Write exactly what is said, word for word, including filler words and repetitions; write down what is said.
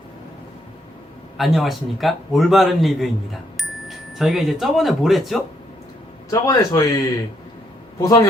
안녕하십니까, 올바른 리뷰입니다. 저희가 이제 저번에 뭘 했죠? 저번에 저희 보성.